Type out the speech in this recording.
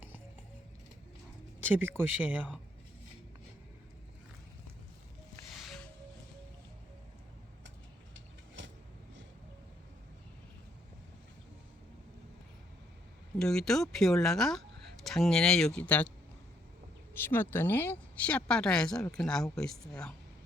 제비꽃이에요. 여기도 비올라가 작년에 여기다 심었더니 씨앗 빨아해서 이렇게 나오고 있어요.